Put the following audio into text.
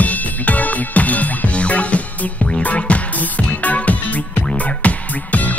(no speech)